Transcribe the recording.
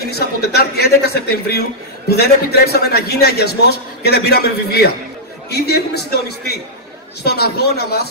Από Τετάρτη 11 Σεπτεμβρίου που δεν επιτρέψαμε να γίνει αγιασμός και δεν πήραμε βιβλία. Ήδη έχουμε συντονιστεί στον αγώνα μας.